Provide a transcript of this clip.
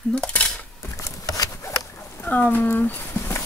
Not.